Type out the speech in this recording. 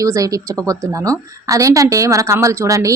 Use అయ్యే tip చెప్పబోతున్నాను. అదేంటంటే మన కమ్మలు చూడండి.